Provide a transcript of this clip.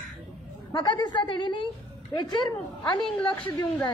म्हाका दिसता तेणी न्ही हेचेर आनीक लक्ष दिवंक जाय.